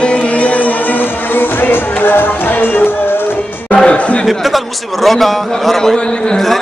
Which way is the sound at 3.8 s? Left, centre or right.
Left.